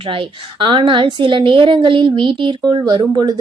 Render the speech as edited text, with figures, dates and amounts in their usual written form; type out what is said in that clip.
ஆனால் சில நேரங்களில் வீட்டிற்குள் வரும்பொழுது.